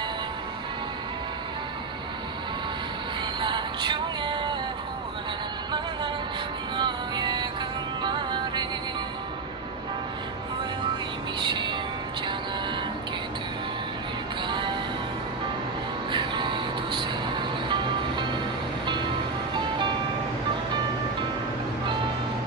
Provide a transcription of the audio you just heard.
나중에 후회 많은 너의 그 말이 왜 의미심장하게 들릴까? 그래도 사랑.